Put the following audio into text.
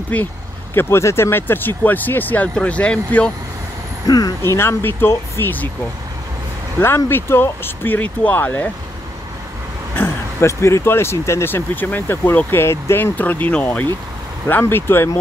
Che potete metterci qualsiasi altro esempio in ambito fisico. L'ambito spirituale, per spirituale si intende semplicemente quello che è dentro di noi, l'ambito